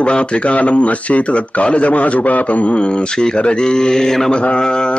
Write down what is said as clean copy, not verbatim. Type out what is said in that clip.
वा त्रिकालं नश्येत तत्कालजमाशु पापं। श्रीहरये नमः।